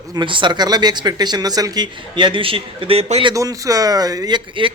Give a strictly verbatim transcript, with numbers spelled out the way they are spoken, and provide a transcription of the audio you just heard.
म्हणजे सरकारला बी एक्सपेक्टेशन नसेल की या दिवशी ते पहिले दोन एक एक.